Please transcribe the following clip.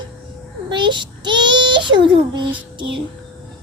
বৃষ্টি, শুধু বৃষ্টি।